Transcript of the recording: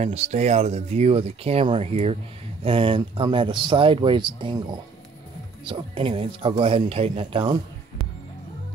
To stay out of the view of the camera here, and I'm at a sideways angle. So anyways, I'll go ahead and tighten that down.